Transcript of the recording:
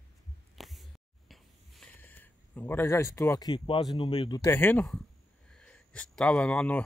Agora já estou aqui quase no meio do terreno. Estava lá no